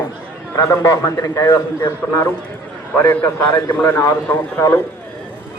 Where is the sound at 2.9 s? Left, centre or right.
Left.